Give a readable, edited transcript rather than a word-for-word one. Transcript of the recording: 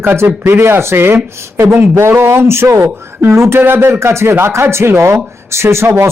কাছে ফিরে আসে এবং বড় অংশ লুটেরাদের কাছে রাখা ছিল, সেসব।